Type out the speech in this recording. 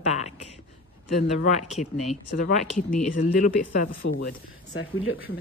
Back than the right kidney. So the right kidney is a little bit further forward. So if we look from